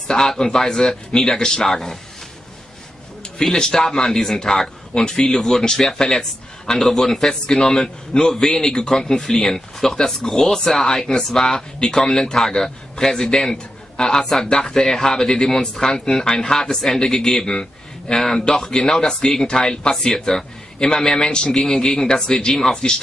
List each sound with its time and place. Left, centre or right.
0.1 s speech: centre
3.3 s speech: centre
21.5 s speech: centre